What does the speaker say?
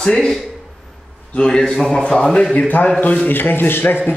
So, jetzt nochmal für alle, geteilt durch, ich rechne schlecht mit